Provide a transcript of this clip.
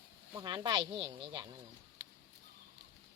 บ่หารใบแห้งนี่อย่างนั้นน่ะ